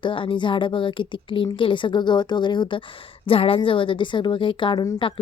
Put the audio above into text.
आणि झाडं बघा किती क्लीन केले, सगळं गवत वगैरे होतं झाडांजवळ, तर ते सर्व काही काढून टाकलं.